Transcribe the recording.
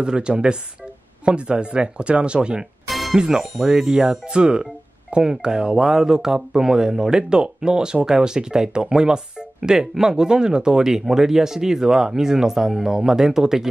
ズルチョンです。本日はですね、こちらの商品、ミズノモレリア2。今回はワールドカップモデルのレッドの紹介をしていきたいと思います。で、ご存知の通り、モレリアシリーズはミズノさんの、伝統的